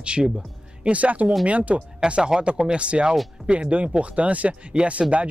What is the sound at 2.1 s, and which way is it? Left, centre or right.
Speech, right.